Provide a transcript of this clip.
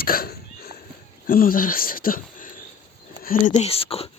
А ну зараз то редиску.